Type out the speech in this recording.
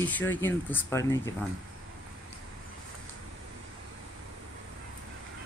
Еще один двуспальный диван.